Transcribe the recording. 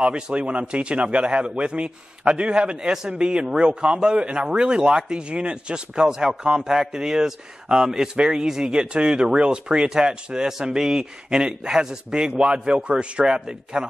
Obviously, when I'm teaching, I've got to have it with me. I do have an SMB and reel combo, and I really like these units just because how compact it is. It's very easy to get to. The reel is pre-attached to the SMB, and it has this big wide Velcro strap that kind of